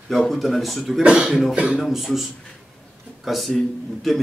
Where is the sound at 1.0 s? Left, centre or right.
Centre.